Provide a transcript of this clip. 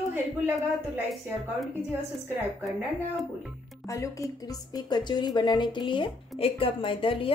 Helpful लगा तो like, share, comment कीजिए और सब्सक्राइब करना ना भूलें। आलू की क्रिस्पी कचौरी बनाने के लिए 1 कप मैदा लिया।